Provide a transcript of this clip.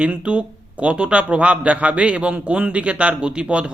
কিন্তু কতটা প্রভাব দেখাবে এবং কোন দিকে তার গতিপথ।